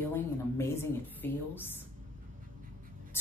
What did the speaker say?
Feeling and amazing it feels.